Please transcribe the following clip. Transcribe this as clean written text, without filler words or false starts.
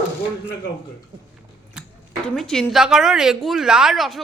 বলিস না কাউকে। তুমি চিন্তা করো, রেগুলার।